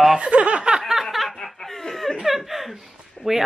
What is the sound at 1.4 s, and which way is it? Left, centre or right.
Laughter, centre.